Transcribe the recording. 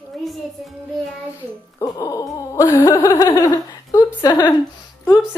Oui, c'est une blague. Oh. Oups. Oups.